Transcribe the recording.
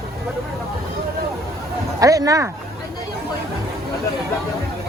Alin na.